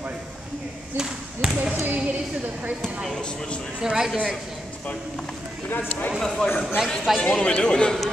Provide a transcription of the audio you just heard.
Just make sure you hit it to the person, like the right direction. Like spike. What are we doing?